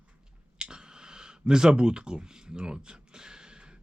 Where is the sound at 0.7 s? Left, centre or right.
Right.